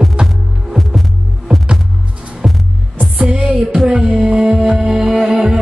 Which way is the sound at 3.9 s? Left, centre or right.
Centre.